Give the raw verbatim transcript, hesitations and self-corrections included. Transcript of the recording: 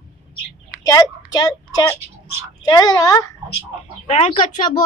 चल चल चल चल रहा। मैं कच्छा।